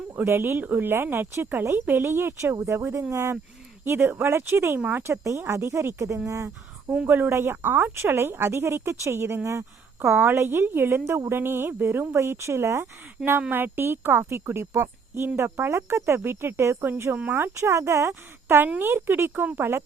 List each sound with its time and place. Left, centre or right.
0.2 s a woman's voice: right
6.9 s a woman's voice: right